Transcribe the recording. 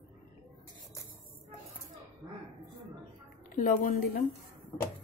লবণ দিলাম।